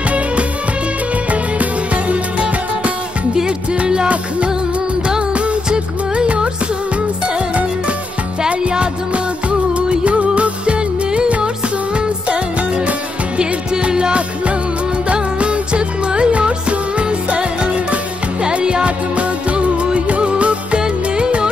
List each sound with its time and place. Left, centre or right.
1.3 s music: right
5.3 s music: right